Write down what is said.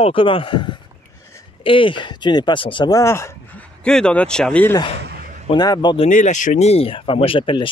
En commun. Et tu n'es pas sans savoir que dans notre chère ville, on a abandonné la chenille. Enfin, moi je l'appelle la